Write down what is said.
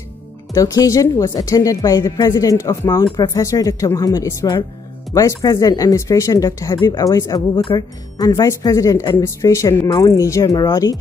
The occasion was attended by the President of Maaun, Professor Dr. Muhammad Israr, Vice President Administration Dr. Habib Awais Abubakar, and Vice President Administration Maaun Niger Maradi.